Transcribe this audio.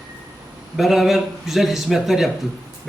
Beraber güzel hizmetler yaptık.